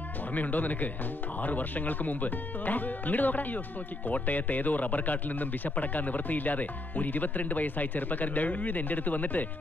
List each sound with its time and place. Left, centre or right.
0.3 s speech: left